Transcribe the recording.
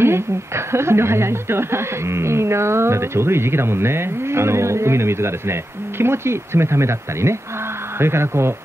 気の早い人は。いいな。だってちょうどいい時期だもんね。海の水がですね、気持ち冷ためだったりね。それからこう。